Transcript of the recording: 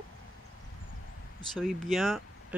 Vous savez bien,